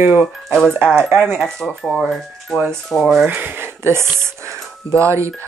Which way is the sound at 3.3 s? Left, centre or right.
Right.